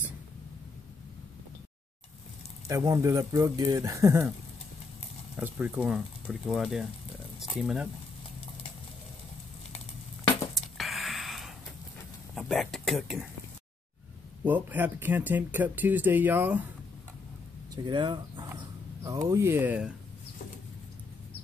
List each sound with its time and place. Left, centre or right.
2.7 s speech: centre
5.3 s speech: centre
10.5 s a sound: centre
12.4 s speech: centre
14.4 s speech: centre
17.7 s speech: centre